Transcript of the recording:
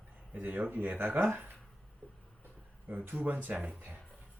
이제 여기에다가 두 번째 아이템.